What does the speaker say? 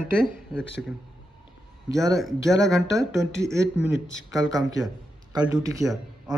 घंटे, एक सेकेंड, 11 घंटा 28 मिनट्स कल काम किया, कल ड्यूटी किया।